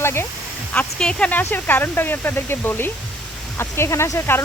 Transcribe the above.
লাগে। আজকে এখানে আসার কারণটা আমি আপনাদেরকে বলি। আজকে এখানে আসার কারণ।